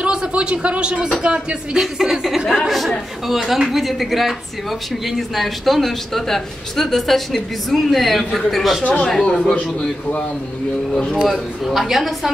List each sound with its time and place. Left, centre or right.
0.0 s speech: centre
1.2 s music: right
1.8 s a woman's voice: centre
11.0 s speech: centre
11.2 s a man's voice: centre